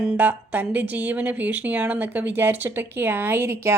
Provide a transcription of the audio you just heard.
തന്റെ ജീവന് ഭീഷണിയാണെന്നൊക്കെ വിചാരിച്ചിട്ടൊക്കെ ആയിരിക്കാം.